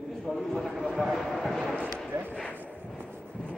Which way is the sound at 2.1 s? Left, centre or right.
Right.